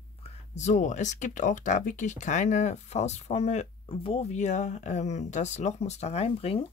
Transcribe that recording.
So, es gibt auch da wirklich keine Faustformel, wo wir das Lochmuster reinbringen.